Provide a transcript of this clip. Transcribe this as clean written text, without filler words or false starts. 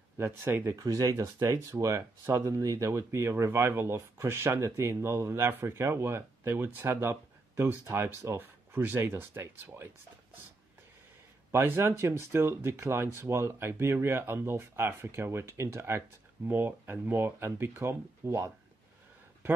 Let's say the Crusader states, where suddenly there would be a revival of Christianity in Northern Africa, where they would set up those types of Crusader states, for instance. Byzantium still declines while Iberia and North Africa would interact more and more and become one.